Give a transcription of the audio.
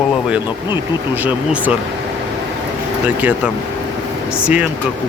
Половинок. Ну і тут уже мусор, таке там сімка.